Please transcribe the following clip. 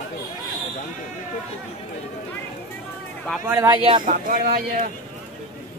পাপড় ভাজা, পাপড় ভাজা।